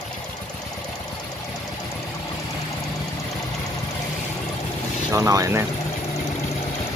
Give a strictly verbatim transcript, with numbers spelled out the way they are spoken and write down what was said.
Con nồi anh em.